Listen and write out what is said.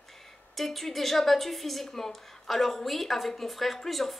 T'es-tu déjà battu physiquement? Alors oui, avec mon frère plusieurs fois.